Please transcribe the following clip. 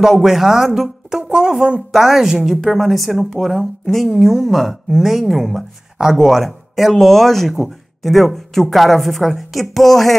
Algo errado. Então qual a vantagem de permanecer no porão? Nenhuma, nenhuma. Agora, é lógico, entendeu? Que o cara vai ficar, que porra é